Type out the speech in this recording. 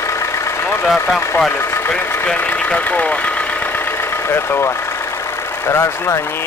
Ну да, там палец. В принципе, они никакого этого рожна не